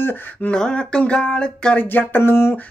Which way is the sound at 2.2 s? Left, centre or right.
Left.